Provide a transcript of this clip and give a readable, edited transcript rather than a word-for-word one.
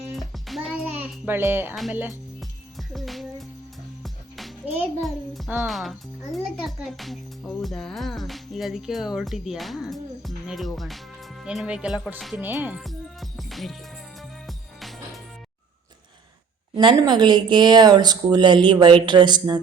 ಬಳೆ. ಬಳೆ, ಆಮೇಲೆ? ಹಾಂ. ಹೌದಾ? ಈಗ ಅದಕ್ಕೆ ಹೊರಟಿದ್ಯಾ? ನಡಿ ಹೋಗೋಣ. ಏನು ಬೇಕೆಲ್ಲ ಕೊಡಿಸ್ತೀನಿ, ನಡಿ. ನನ್ನ ಮಗಳಿಗೆ ಅವಳ ಸ್ಕೂಲಲ್ಲಿ ವೈಟ್ ಡ್ರೆಸ್ನ.